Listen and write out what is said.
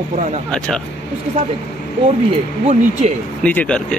पुराना। अच्छा। उसके साथ एक और भी है, वो नीचे है। नीचे करके।